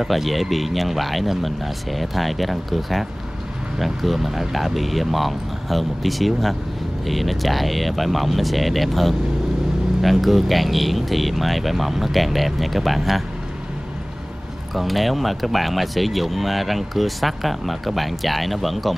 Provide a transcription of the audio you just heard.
Rất là dễ bị nhăn vải nên mình sẽ thay cái răng cưa khác. Răng cưa mà nó đã bị mòn hơn một tí xíu ha, thì nó chạy vải mỏng nó sẽ đẹp hơn. Răng cưa càng nhuyễn thì may vải mỏng nó càng đẹp nha các bạn ha. Còn nếu mà các bạn mà sử dụng răng cưa sắt á, mà các bạn chạy nó vẫn còn.